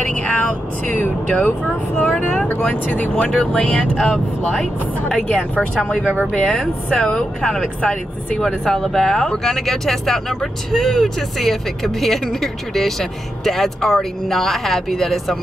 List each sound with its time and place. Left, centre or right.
0.0 s vehicle: centre
0.9 s speech: left
5.0 s speech: centre